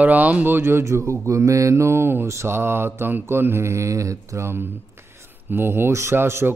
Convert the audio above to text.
Rambujo Jugmeno Satanko Netram Mohosasa.